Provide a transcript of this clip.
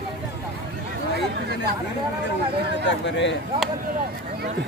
একবারে।